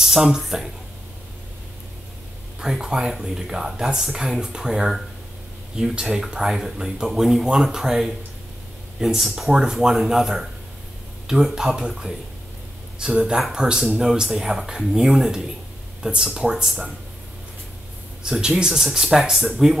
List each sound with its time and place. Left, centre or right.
0.0 s speech: centre
2.6 s speech: centre
18.2 s speech: centre